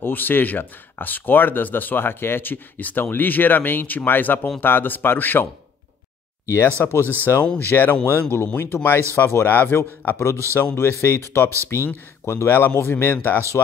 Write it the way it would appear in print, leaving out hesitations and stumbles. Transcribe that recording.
Ou seja, as cordas da sua raquete estão ligeiramente mais apontadas para o chão. E essa posição gera um ângulo muito mais favorável à produção do efeito topspin quando ela movimenta a sua